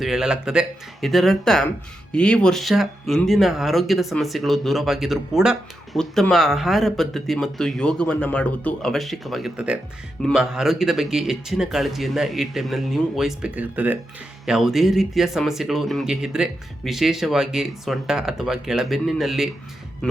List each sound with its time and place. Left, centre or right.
0.0 s speech: centre